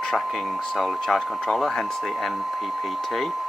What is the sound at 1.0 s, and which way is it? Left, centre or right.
Speech, centre.